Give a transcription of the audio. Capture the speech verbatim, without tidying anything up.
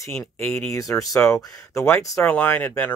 eighties or so. The White Star Line had been